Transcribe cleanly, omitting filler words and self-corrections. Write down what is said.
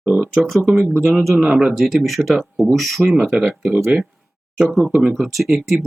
তো চক্রক্রমিক বোঝানোর জন্য আমরা যেটি বিষয়টা অবশ্যই মাথায় রাখতে হবে, চক্রক্রমিক হচ্ছে একটি